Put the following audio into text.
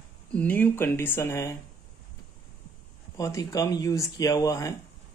New condition है, बहुत ही कम use किया हुआ है।